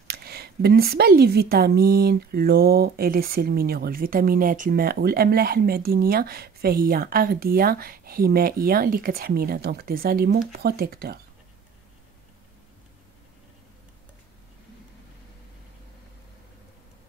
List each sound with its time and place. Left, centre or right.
0.1 s a woman's voice: right